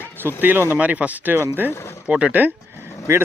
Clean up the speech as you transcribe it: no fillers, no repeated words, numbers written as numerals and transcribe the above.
சுற்றிலும் இந்த மாதிரி ஃபஸ்ட்டு வந்து போட்டுட்டு வீடு.